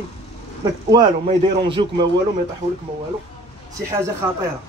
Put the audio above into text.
والو، ما يديرونجوك ما والو، ما يطيحوا لك ما والو، شي حاجة خطيرة.